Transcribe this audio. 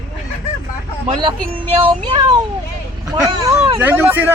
Malaking meow meow. Mayon. Yan yung sinabi.